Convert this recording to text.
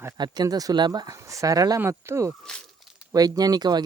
ಅತ್ಯಂತ ಸುಲಭ, ಸರಳ ಮತ್ತು ವೈಜ್ಞಾನಿಕವಾಗಿ.